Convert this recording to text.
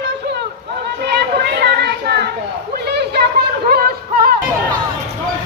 Police যখন ঘুষখোর।